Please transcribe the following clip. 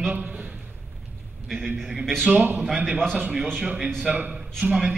Desde que empezó, justamente basa su negocio en ser sumamente